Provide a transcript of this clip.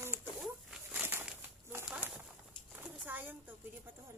Ito, oh. Lupa. Pero sayang to. Pwede pa to.